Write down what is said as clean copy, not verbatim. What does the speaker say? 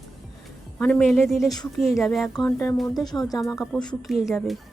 মানে মেলে দিলে শুকিয়ে যাবে, 1 ঘন্টার মধ্যে সব জামা কাপড় শুকিয়ে যাবে।